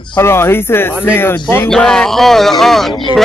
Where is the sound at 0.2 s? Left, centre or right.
Left.